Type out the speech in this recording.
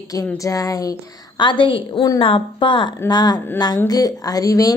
இருக்கின்றாய். அதை உன் அப்பா நான் நன்கு அறிவேன்.